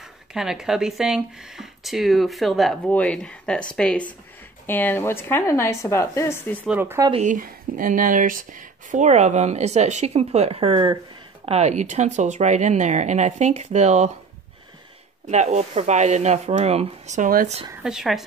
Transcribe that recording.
kind of cubby thing to fill that void, that space. And what's kind of nice about this, these little cubby, and now there's four of them, is that she can put her utensils right in there. And I think that will provide enough room. So let's try